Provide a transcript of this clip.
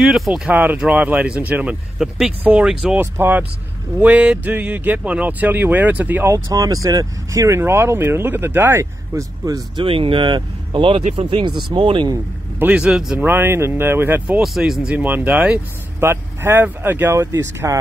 Beautiful car to drive, ladies and gentlemen. The big four exhaust pipes. Where do you get one? I'll tell you where. It's at the Oldtimer Centre here in Rydalmere. And look at the day. Was doing a lot of different things this morning. Blizzards and rain, and we've had four seasons in one day. But have a go at this car.